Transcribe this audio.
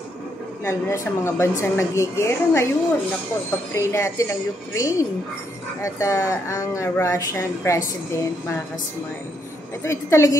Lalo na sa mga bansang nagigera ngayon. Nako, ipag-pray natin ang Ukraine at ang Russian president, mga kasmile. Ito talaga.